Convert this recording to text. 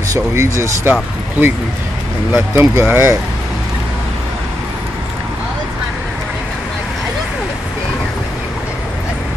So he just stopped completely and let them go ahead. All the time in the morning, I'm like, I just want to stay here with you.